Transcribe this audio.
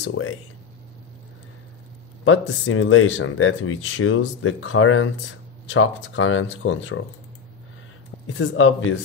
Way. But the simulation that we choose the current chopped current control. It is obvious.